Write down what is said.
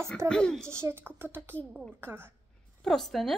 Sprawa idzie się tylko po takich górkach. Proste, nie?